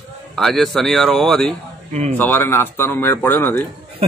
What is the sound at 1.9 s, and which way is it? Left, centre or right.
Speech, right.